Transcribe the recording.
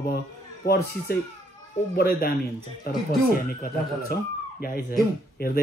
अब पर्सि चाहिँ ओभरै दामी हुन्छ, तर पर्सि हामी कता पुग्छौँ गाइस है, हेर्दै।